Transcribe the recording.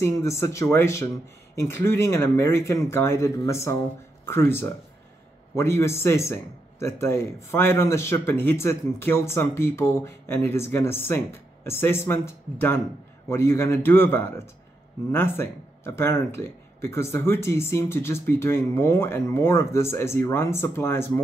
The situation, including an American guided missile cruiser. What are you assessing? That they fired on the ship and hit it and killed some people and it is going to sink. Assessment done. What are you going to do about it? Nothing, apparently, because the Houthis seem to just be doing more and more of this as Iran supplies more.